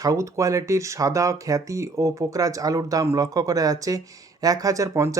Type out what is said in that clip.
South কোয়ালিটির সাদা খ্যাতি ও পোখরাজ আলুর দাম লক্ষ্য করা যাচ্ছে 1050।